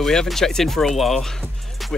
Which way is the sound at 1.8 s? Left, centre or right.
Centre.